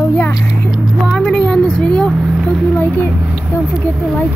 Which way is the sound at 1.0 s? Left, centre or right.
Centre.